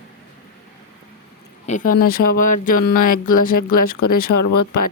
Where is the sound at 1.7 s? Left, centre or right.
Left.